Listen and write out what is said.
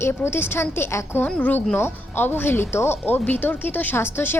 এ প্রতিষ্ঠানটি এখন রুগ্ন, অবহেলিত ও বিতর্কিত স্বাস্থ্যসেবা।